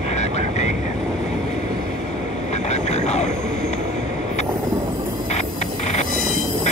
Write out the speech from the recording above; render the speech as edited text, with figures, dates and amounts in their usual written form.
6, 8. Detector out.